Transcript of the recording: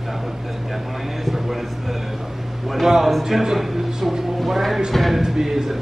That what the deadline is, or what is the? Well, in terms of, so what I understand it to be is that